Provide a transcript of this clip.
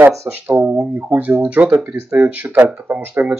Что у них узел учета перестает считать, потому что им.